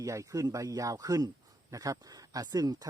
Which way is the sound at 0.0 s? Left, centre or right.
Right.